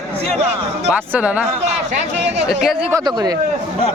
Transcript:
পাচ্ছে না না? কেজি কত করে?